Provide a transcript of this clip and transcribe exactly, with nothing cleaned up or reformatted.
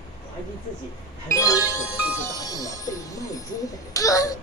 怀疑自己很有可能就是搭上了被卖猪仔的。